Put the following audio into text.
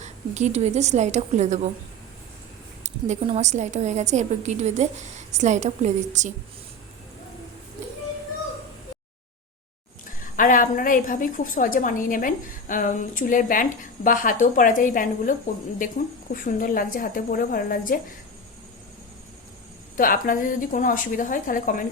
গিট বেঁধে সেলাইটা খুলে দেবো। দেখুন আমার সেলাইটা হয়ে গেছে। এরপর গিট বেঁধে সেলাইটা খুলে দিচ্ছি। আর আপনারা এভাবেই খুব সহজে বানিয়ে নেবেন চুলের ব্যান্ড, বা হাতেও পরা যায় এই ব্যান্ডগুলো। দেখুন খুব সুন্দর লাগছে, হাতে পরেও ভালো লাগছে। তো আপনাদের যদি কোনো অসুবিধা হয় তাহলে কমেন্ট।